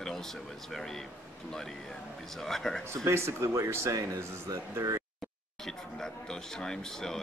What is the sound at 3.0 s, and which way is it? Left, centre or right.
Speech, right.